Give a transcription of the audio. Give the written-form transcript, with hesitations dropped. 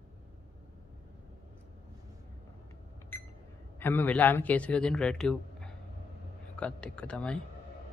හැම වෙලාවෙම කේස් එක දෙන රිලටිව් එකත් එක්ක තමයි.